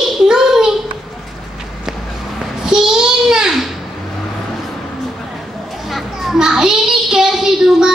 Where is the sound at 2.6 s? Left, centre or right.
Centre.